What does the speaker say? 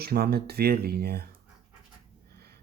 Już mamy dwie linie.